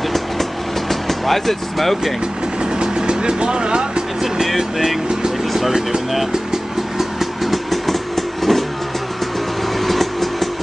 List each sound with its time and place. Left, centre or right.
0.1 s vehicle: centre
2.6 s vehicle: right
4.6 s speech: centre
5.4 s vehicle: centre
5.7 s speech: centre
6.5 s vehicle: centre
9.8 s vehicle: centre